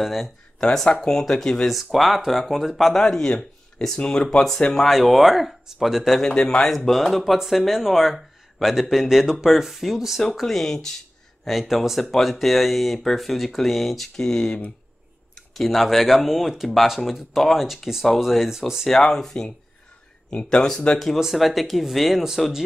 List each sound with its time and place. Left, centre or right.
0.0 s speech: centre
0.6 s speech: centre
1.7 s speech: centre
3.0 s speech: centre
4.7 s speech: centre
6.2 s speech: centre
7.0 s speech: centre
15.5 s speech: centre
18.9 s speech: centre
21.2 s speech: centre